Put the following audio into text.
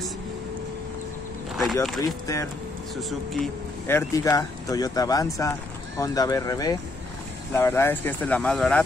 Peugeot Rifter, Suzuki Ertiga, Toyota Avanza, Honda BR-V. La verdad es que esta es la más barata.